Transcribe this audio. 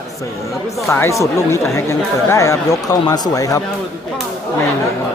เสิร์ฟสายสุดลูกนี้แต่แฮกยังเปิดได้ครับ ยกเข้ามาสวยครับ ไม่เหลือ